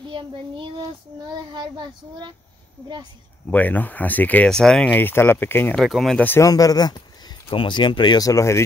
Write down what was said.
Bienvenidos, no dejar basura. Gracias. Bueno, así que ya saben, ahí está la pequeña recomendación, ¿verdad? Como siempre yo se los he dicho.